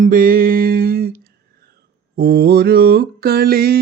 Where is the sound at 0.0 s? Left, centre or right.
Right.